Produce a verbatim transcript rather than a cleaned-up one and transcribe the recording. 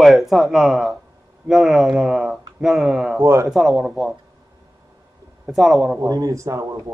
Wait, it's not. No, no, no, no, no, no, no, no, no, no, no. What? It's not a one of one. It's not a one of one. What do you mean it's not a one of one?